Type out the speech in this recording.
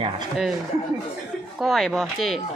เออ ก้อยบ่เจ๊